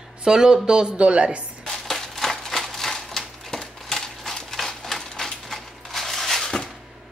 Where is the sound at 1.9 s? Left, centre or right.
Centre.